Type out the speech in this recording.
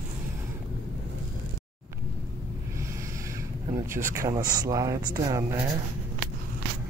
And it just kind of slides down there.